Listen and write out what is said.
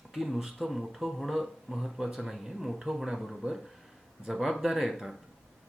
की नुसतं मोठं होणं महत्त्वाचं नाही आहे, मोठं होण्याबरोबर जबाबदाऱ्या येतात.